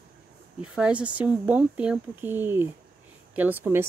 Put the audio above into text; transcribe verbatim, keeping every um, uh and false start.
E faz assim um bom tempo que, que elas começaram.